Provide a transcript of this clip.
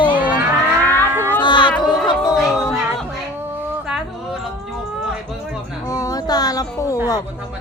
สาธุค่ะปู่ สาธุ โยกหัวให้เบิ้งพร้อมนะ อ๋อตายแล้วปู่แบบ